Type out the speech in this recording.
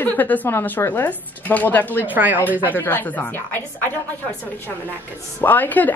Put this one on the short list, but we'll definitely try all these other dresses on. Yeah, I don't like how it's so itchy on the neck. Well, I could